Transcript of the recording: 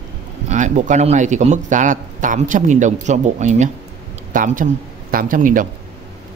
Đấy, bộ Canon này thì có mức giá là 800.000 đồng cho bộ anh em nhé. 800.000 đồng.